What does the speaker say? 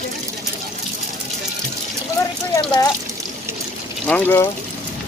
10.000 ya, Mbak. Monggo.